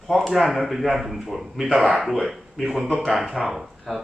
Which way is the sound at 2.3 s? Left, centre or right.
Centre.